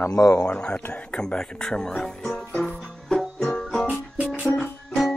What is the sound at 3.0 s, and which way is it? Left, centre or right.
Music, centre.